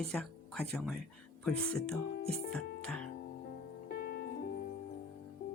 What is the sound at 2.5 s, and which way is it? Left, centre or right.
Music, centre.